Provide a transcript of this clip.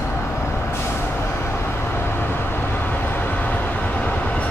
(no speech)